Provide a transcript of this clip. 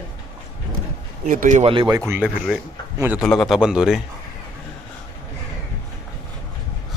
ये तो ये वाले भाई खुले फिर रहे, मुझे तो लगा था बंद हो रहे।